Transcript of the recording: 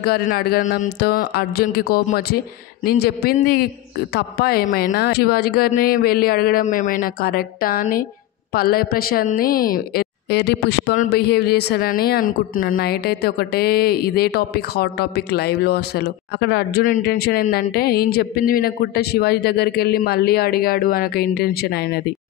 గారిని అడగడంతో అర్జున్కి కోపం వచ్చి, నేను చెప్పింది తప్ప ఏమైనా, శివాజీ గారిని వెళ్ళి అడగడం ఏమైనా కరెక్టా అని పల్లవి ప్రశాంత్ని ఎర్రి పుష్పం బిహేవ్ చేశాడని అనుకుంటున్నాను. నైట్ అయితే ఒకటే ఇదే topic, hot topic లైవ్లో. అసలు అక్కడ అర్జున్ ఇంటెన్షన్ ఏంటంటే, నేను చెప్పింది వినకుండా శివాజీ దగ్గరికి వెళ్ళి మళ్ళీ అడిగాడు అని ఒక ఇంటెన్షన్ అయినది.